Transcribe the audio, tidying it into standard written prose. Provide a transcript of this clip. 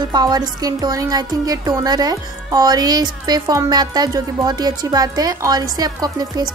Power skin toning, I think ये toner है और ये स्प्रे फॉर्म में आता है, जो कि बहुत ही अच्छी बात है। और इसे आपको अपने फेस